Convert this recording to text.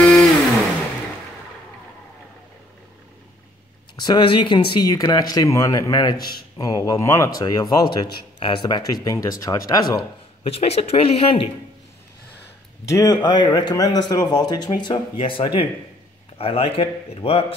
So as you can see, you can actually manage, or well, monitor your voltage as the battery is being discharged as well, which makes it really handy. Do I recommend this little voltage meter? Yes, I do. I like it. It works.